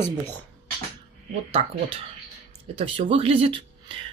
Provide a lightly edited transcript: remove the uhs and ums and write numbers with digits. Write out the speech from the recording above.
Разбух. Вот так вот это все выглядит.